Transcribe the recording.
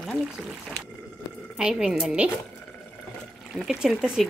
మీకు చూపిస్తాను. అయిపోయిందండి. మనకి చింత.